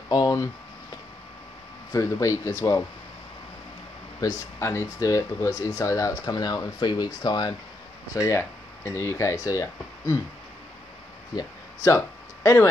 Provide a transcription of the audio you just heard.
On through the week as well, because I need to do it because Inside Out's coming out in 3 weeks' time. So yeah, in the UK. So yeah. Yeah. So anyway.